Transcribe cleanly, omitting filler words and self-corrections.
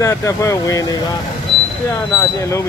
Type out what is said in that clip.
တပ်ဖွဲ့ဝင်တွေက စစ်အာဏာရှင်လုံး။